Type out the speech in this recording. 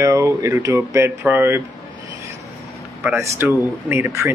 It'll do a bed probe, but I still need to print.